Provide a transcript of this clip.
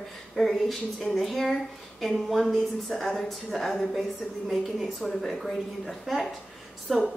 Variations in the hair, and one leads into the other to the other, basically making it sort of a gradient effect. So.